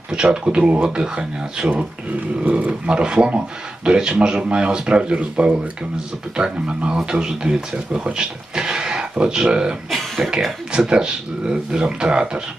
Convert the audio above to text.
Початку другого дихання цього марафону. До речі, може, ми його справді розбавили якимись запитаннями, ну, але то вже дивіться, як ви хочете. Отже, таке. Це теж драмтеатр.